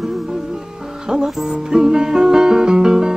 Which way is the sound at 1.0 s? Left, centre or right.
Centre.